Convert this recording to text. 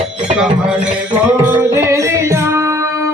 तुका म्हणे गोजिरिया.